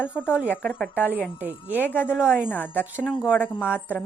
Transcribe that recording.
ఫోటోలు ఎక్కడ పెట్టాలి అంటే ఏ గదిలో అయినా దక్షిణం గోడకు మాత్రమే.